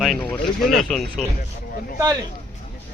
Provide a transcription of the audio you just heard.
કાંઈ ન ઘટે, 1516. 45.